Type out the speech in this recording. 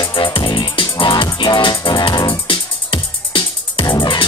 (no speech)